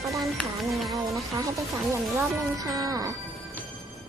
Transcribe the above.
ก็ด้านขาลงมาเลยนะคะ ให้เป็นสามเหลี่ยมอีกรอบนึงค่ะ